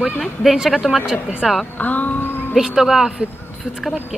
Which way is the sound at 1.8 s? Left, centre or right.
Left.